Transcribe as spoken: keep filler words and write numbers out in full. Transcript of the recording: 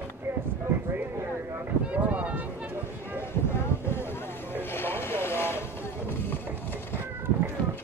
Razor on the squad.